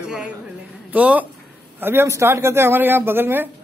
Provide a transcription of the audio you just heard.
तो अभी हम स्टार्ट करते हैं हमारे यहाँ बगल में।